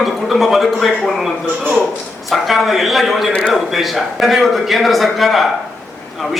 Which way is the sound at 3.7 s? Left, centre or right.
Centre.